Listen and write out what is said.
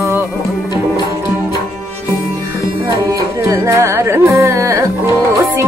G'ayrilarini o'zing.